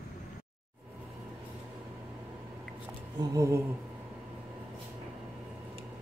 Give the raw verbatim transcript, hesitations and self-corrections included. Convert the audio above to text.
Oh.